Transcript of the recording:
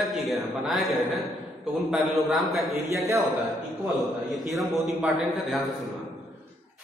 किए गए हैं, बनाए गए हैं, तो उन पैरेललोग्राम का एरिया क्या होता है, इक्वल होता है। ये थ्योरम बहुत इंपॉर्टेंट है, ध्यान से सुनना।